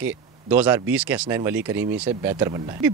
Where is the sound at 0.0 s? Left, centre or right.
Centre.